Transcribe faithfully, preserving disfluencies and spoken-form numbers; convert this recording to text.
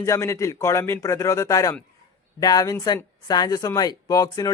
അഞ്ചാം മിനിറ്റിൽ കൊളംബിയൻ പ്രതിരോധ താരം ഡാവിൻസൺ സാഞ്ചസുമായി ബോക്സിനുള്ളിൽ.